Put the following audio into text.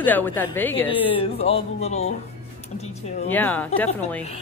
Though with that Vegas. It is, all the little details. Yeah, definitely.